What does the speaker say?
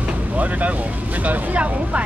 我要改我，要改我。只要500。